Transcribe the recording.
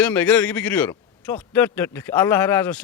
Evime girer gibi giriyorum. Çok dört dörtlük. Allah razı olsun.